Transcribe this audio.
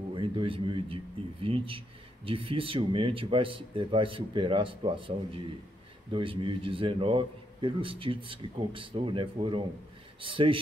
Em 2020, dificilmente vai superar a situação de 2019 pelos títulos que conquistou, né? Foram 6